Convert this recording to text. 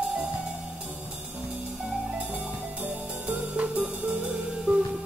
(no speech)